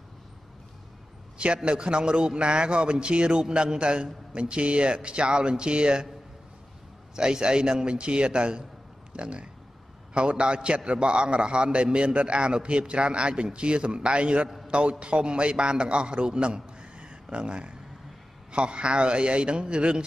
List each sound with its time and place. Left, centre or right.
1.4 s a man's voice: right
7.2 s a man's voice: right
16.7 s a sound: right
18.5 s a man's voice: right